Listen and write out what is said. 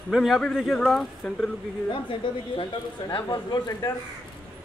Ma'am यहाँ पे भी देखिए, थोड़ा सेंटर लुक देखिए। मैम सेंटर देखिए। Ma'am first floor centre.